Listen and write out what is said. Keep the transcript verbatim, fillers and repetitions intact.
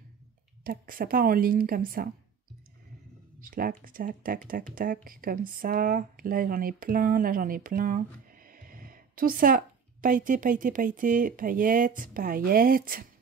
Tac, ça part en ligne comme ça. Tac, tac, tac, tac, tac, comme ça. Là, j'en ai plein, là, j'en ai plein. Tout ça, pailleté, pailleté, pailleté, paillette, paillette.